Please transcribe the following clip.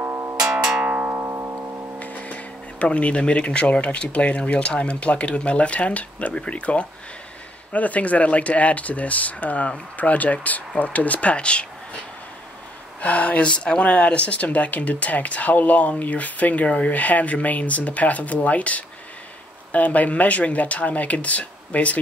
I probably need a MIDI controller to actually play it in real time and pluck it with my left hand. That'd be pretty cool. One of the things that I'd like to add to this project, or to this patch, is I want to add a system that can detect how long your finger or your hand remains in the path of the light. And by measuring that time, I could basically